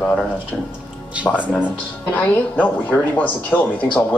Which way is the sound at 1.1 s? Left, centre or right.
Centre.